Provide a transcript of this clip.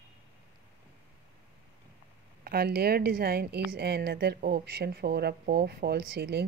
A layer design is another option for a pop false ceiling.